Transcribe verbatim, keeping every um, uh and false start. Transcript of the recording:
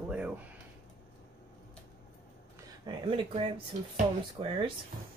Glue. All right, I'm gonna grab some foam squares.